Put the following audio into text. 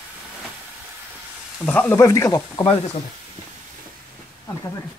Lopen even die kant op. Kom maar deze kant op. Aan de kant.